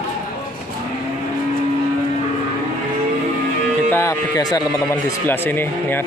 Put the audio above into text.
Kita bergeser teman-teman di sebelah sini. Ini